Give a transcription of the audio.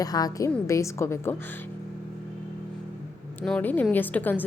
ಹಾಕಿ ಬೇಯಿಸ್ಕೋಬೇಕು. ನೋಡಿ, ನಿಮ್ಗೆ ಎಷ್ಟು.